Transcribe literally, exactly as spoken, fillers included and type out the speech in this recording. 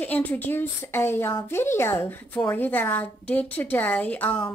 To introduce a uh, video for you that I did today. Um,